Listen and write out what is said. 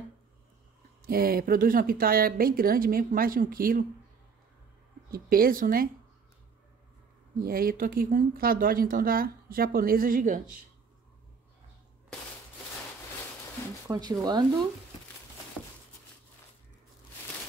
Produz uma pitaia bem grande mesmo, mais de 1 quilo de peso, né? E aí eu tô aqui com um cladódio, então, da japonesa gigante. Continuando.